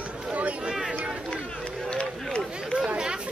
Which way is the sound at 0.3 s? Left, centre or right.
Right.